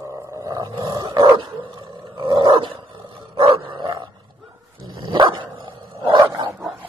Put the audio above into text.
(no speech)